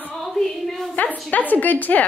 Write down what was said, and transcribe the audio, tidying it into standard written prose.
All the emails. That's a good tip.